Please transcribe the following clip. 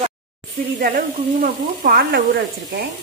சிறிதளவு குங்குமப்பூ பாலில் ஊற வச்சுருக்கேன்.